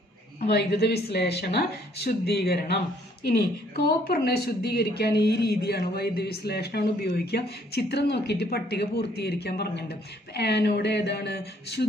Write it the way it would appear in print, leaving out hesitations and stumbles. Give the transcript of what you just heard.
വൈദ്യുത വിശ്ലേഷണ ശുദ്ധീകരണം. ഇനി കോപ്പറിനെ ശുദ്ധീകരിക്കാൻ ഈ രീതിയാണ്, വൈദ്യുത വിശ്ലേഷണമാണ് ഉപയോഗിക്കുക. ചിത്രം നോക്കിയിട്ട് പട്ടിക പൂർത്തീകരിക്കാൻ പറഞ്ഞിട്ടുണ്ട്. ആനോഡ് ഏതാണ്?